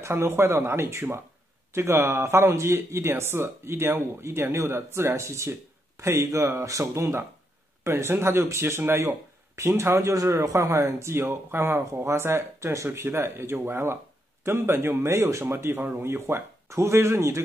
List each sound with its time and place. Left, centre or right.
0.0 s speech: right
9.9 s speech: right